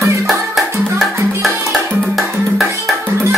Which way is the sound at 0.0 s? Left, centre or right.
Centre.